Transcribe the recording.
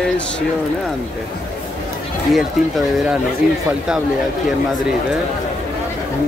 Impresionante. Y el tinto de verano, infaltable aquí en Madrid, ¿eh?